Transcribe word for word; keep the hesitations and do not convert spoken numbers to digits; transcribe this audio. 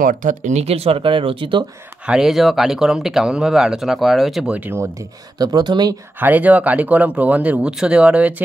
অর্থাৎ নিখিল সরকারের রচিত হারিয়ে যাওয়া কালিকলমটি কেমনভাবে আলোচনা করা রয়েছে বইটির মধ্যে। তো প্রথমেই হারিয়ে যাওয়া কালিকলম প্রবন্ধের উৎস দেওয়া রয়েছে।